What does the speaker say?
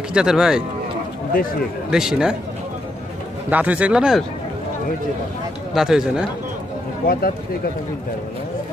কি জাতের ভাই? দেশি। দেশি না? দাঁত হয়েছে এগুলো না? দাঁত হয়েছে না? কথা বলতে পারবো না।